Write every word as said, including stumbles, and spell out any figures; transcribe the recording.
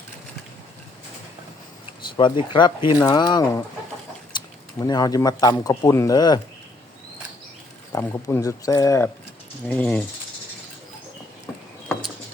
สวัสดีครับพี่น้อง มื้อนี้เราจะมาตำข้าวปุ้นเด้อ ตำข้าวปุ้นแซ่บๆนี่